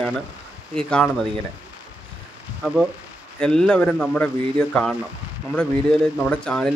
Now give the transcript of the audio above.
ഈ കാണുന്നത് ഇങ്ങനെ. അപ്പോൾ എല്ലാവരും നമ്മുടെ വീഡിയോ കാണണം. നമ്മുടെ വീഡിയോയിൽ നമ്മുടെ ചാനൽ.